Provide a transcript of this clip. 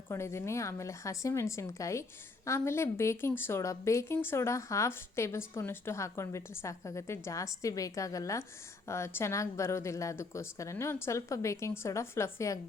ಹಾಕ್ಕೊಂಡಿದ್ದೀನಿ. ಆಮೇಲೆ ಹಸಿಮೆಣಸಿನ್ಕಾಯಿ, ಆಮೇಲೆ baking soda. Baking soda half table ಸ್ಪೂನಷ್ಟು ಹಾಕ್ಕೊಂಡ್ಬಿಟ್ರೆ ಸಾಕಾಗುತ್ತೆ, ಜಾಸ್ತಿ ಬೇಕಾಗಲ್ಲ, ಚೆನ್ನಾಗಿ ಬರೋದಿಲ್ಲ. ಅದಕ್ಕೋಸ್ಕರನೇ ಒಂದು ಸ್ವಲ್ಪ ಬೇಕಿಂಗ್ ಸೋಡಾ ಫ್ಲಫಿಯಾಗಿ.